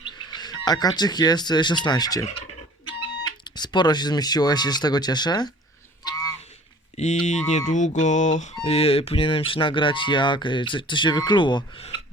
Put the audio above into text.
A kaczek jest 16. Sporo się zmieściło, ja się z tego cieszę. I niedługo powinienem się nagrać, jak co się wykluło.